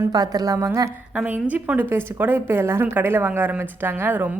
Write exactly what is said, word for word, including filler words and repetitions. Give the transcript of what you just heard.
பார்த்துடலாமாங்க. நம்ம இஞ்சி பூண்டு பேஸ்ட்டு கூட இப்போ எல்லோரும் கடையில் வாங்க ஆரம்பிச்சிட்டாங்க. அது ரொம்ப.